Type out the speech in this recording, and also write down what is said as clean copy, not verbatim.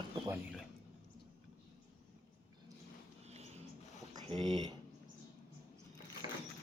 เข้าไปนี่เลย โอเค